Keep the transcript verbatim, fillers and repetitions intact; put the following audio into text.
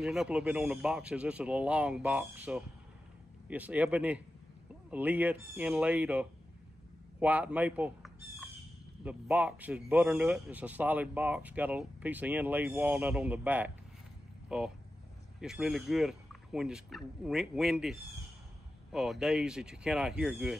Up a little bit on the boxes. This is a long box, so it's ebony lid inlaid a white maple. The box is butternut. It's a solid box, got a piece of inlaid walnut on the back. Uh, it's really good when it's windy uh, days that you cannot hear good.